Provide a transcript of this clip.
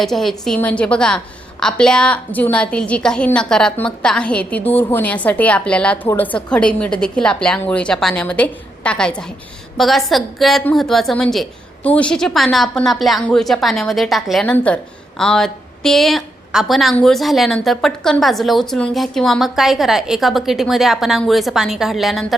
आहे ती म्हणजे बघा, आपल्या जीवनातील जी काही नकारात्मकता आहे ती दूर होण्यासाठी आपल्याला थोडंसं खडे मीठ देखील आपल्या आंघोळीच्या पाण्यामध्ये टाकायचं आहे. बघा, सगळ्यात महत्त्वाचं म्हणजे तुळशीचे पानं आपण आपल्या आंघोळीच्या पाण्यामध्ये टाकल्यानंतर ते आपण आंघोळ झाल्यानंतर पटकन बाजूला उचलून घ्या किंवा मग काय करा, एका बकेटीमध्ये आपण आंघोळीचं पाणी काढल्यानंतर.